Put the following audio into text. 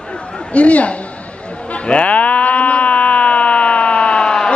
Iri ya? Ya.